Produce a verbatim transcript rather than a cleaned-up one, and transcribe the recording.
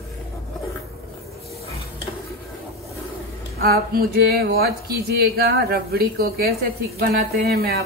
आप मुझे वॉच कीजिएगा रबड़ी को कैसे थिक बनाते हैं। मैं।